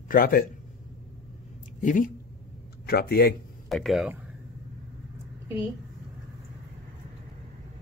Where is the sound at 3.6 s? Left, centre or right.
Centre.